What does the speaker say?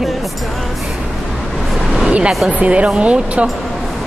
Y la considero mucho.